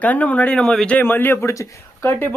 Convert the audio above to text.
கண்ணு முன்னாடி நம்ம விஜய் மல்லியை பிடிச்சி கட்டி.